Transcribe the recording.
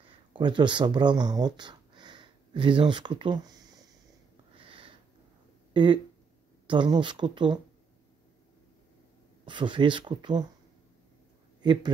Което е събрана от Видинското и Търновското, Софийското и